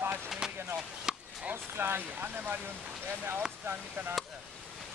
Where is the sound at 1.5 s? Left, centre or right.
Right.